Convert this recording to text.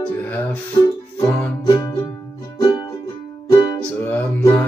To have fun. So I'm not.